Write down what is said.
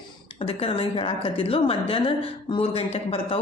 ಅದಕ್ಕೆ ನನಗೆ ಹೇಳಾಕತ್ತಿದ್ಲು. ಮಧ್ಯಾಹ್ನ 3 ಗಂಟೆಗೆ ಬರ್ತಾವೆ.